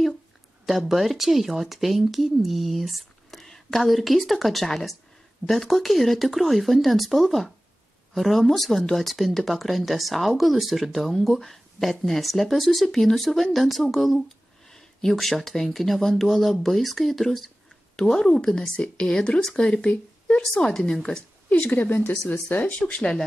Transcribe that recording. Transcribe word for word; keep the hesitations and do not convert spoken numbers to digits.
Dabar čia jo tvenkinys. Gal ir keista, kad žalias, bet kokia yra tikroji vandens spalva? Ramus vanduo atspindi pakrantės augalus ir dangų, bet neslepia susipynusių vandens augalų. Juk šio tvenkinio vanduo labai skaidrus, tuo rūpinasi ėdrūs karpiai ir sodininkas, išgrebiantis visas šiukšleles.